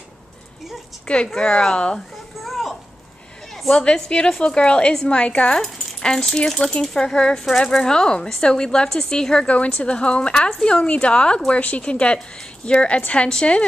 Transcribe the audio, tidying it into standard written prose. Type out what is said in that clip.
Good girl. Good girl. Yes. Well, this beautiful girl is Micah, and she is looking for her forever home. So we'd love to see her go into the home as the only dog where she can get your attention.